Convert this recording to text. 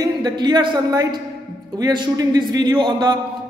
The clear sunlight, we are shooting this video on the